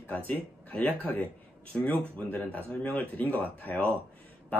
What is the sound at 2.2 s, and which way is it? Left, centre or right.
Speech, left.